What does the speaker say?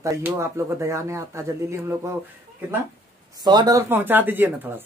तैयो आप लोग को दया नहीं आता, जल्दी हम लोग को कितना $100 पहुंचा दीजिए ना थोड़ा सा।